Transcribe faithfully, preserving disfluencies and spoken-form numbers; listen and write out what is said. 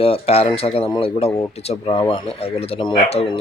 പാരൻസൊക്കെ നമ്മൾ ഇവിടെ ഓട്ടിച്ച പ്രാവാണ്. അതുപോലെ തന്നെ മൂത്ത കുഞ്ഞ്.